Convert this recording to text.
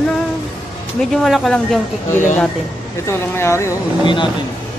Ano, medyo malaki lang yung cake bilhin natin. Ito lang may-ari, oh. Uwi natin.